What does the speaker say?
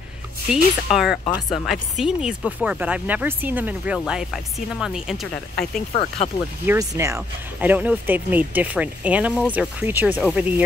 These are awesome. I've seen these before, but I've never seen them in real life. I've seen them on the internet, I think, for a couple of years now. I don't know if they've made different animals or creatures over the years.